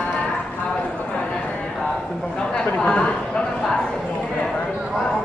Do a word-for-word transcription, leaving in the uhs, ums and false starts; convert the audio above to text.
พามาดูเข้ามานะครับน้องนางฟ้าน้องนางฟ้าเสียงแม่